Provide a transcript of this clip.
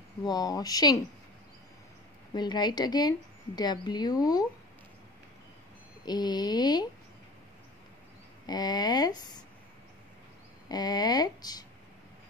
Washing. We'll write again. W A S H.